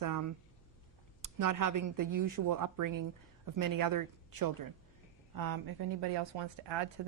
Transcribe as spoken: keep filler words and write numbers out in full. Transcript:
Um, not having the usual upbringing of many other children. Um, if anybody else wants to add to